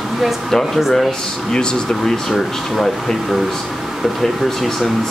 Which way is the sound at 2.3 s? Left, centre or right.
Centre.